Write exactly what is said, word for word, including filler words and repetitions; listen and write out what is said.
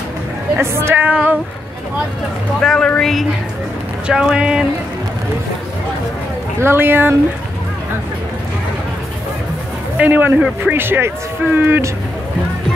Estelle, Valerie, Joanne, Lillian, anyone who appreciates food.